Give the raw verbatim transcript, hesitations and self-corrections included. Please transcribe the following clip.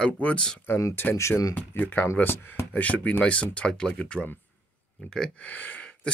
outwards and tension your canvas. It should be nice and tight like a drum. Okay. This